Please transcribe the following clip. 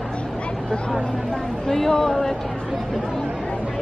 No jo, ale jako prostě.